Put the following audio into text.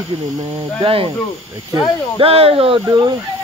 It, man. Damn. They ain't gonna do it.